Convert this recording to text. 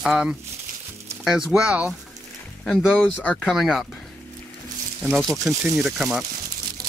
as well, and those are coming up, and those will continue to come up.